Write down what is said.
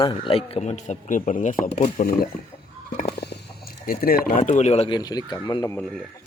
Like, comment, subscribe பண்ணுங்கள், support பண்ணுங்கள். எத்தனை பேர் நாட்டுக்கோழி வளர்க்குறேன்னு சொல்லி கமெண்ட்டம் பண்ணுங்கள்.